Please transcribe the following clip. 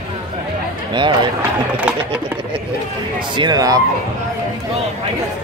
All right. Seen enough.